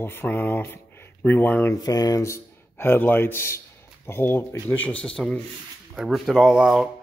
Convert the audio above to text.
Whole front end off, rewiring fans, headlights, the whole ignition system. I ripped it all out.